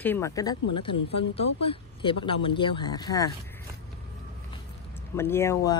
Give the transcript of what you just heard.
Khi mà cái đất mà nó thành phân tốt á thì bắt đầu mình gieo hạt ha. Mình gieo.